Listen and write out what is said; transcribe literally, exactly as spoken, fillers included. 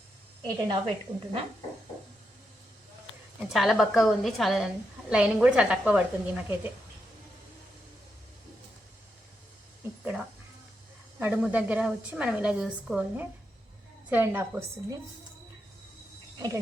Eight and half పెట్టుకుంటున్నా. చాలా బక్కగా ఉంది, చాలా లైనింగ్ కూడా చాలా తక్కువ పడుతుంది మాకైతే. ఇక్కడ నడుము దగ్గర వచ్చి మనం ఇలా చూసుకోవాలి. Seven and half వస్తుంది. ఎయిట్.